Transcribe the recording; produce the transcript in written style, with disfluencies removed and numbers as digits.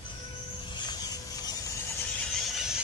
(no speech)